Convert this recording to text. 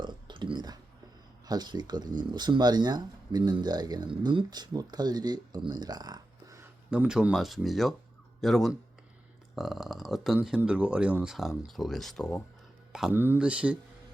드립니다. 할 수 있거든요. 무슨 말이냐? 믿는 자에게는 능치 못할 일이 없느니라. 너무 좋은 말씀이죠. 여러분, 어떤 힘들고 어려운 상황 속에서도 반드시